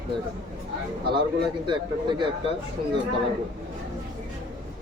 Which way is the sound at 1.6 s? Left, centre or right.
Centre.